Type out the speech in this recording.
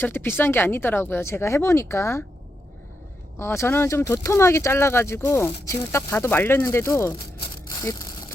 절대 비싼 게 아니더라고요. 제가 해보니까. 저는 좀 도톰하게 잘라가지고 지금 딱 봐도 말렸는데도.